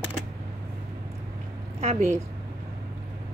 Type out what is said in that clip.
Habis.